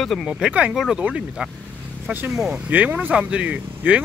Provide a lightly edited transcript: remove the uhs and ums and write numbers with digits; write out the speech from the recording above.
뭐 별거 아닌 걸로도 올립니다. 사실 뭐 여행 오는 사람들이 여행.